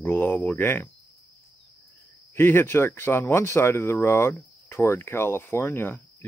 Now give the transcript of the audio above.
Global game. He hitchhikes on one side of the road toward California.